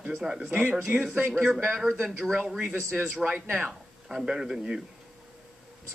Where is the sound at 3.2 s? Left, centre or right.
Right.